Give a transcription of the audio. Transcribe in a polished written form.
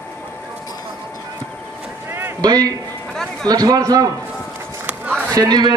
भाई लठवाल साहब से निवेदन।